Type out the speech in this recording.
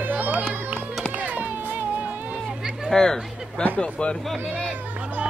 Harris, back up, buddy.